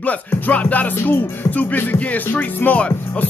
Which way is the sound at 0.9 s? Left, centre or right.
Left.